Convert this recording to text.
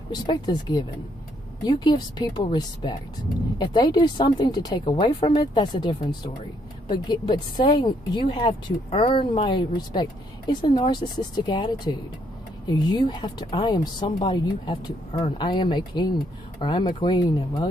Respect is given. You give people respect. If they do something to take away from it, that's a different story. But saying you have to earn my respect is a narcissistic attitude. You have to, I am somebody you have to earn. I am a king or I'm a queen. And well,